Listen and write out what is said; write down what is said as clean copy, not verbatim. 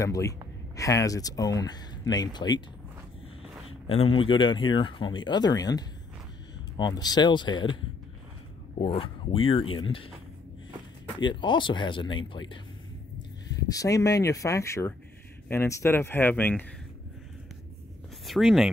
Assembly has its own nameplate. And then when we go down here on the other end, on the sails head or weir end, it also has a nameplate. Same manufacturer, and instead of having three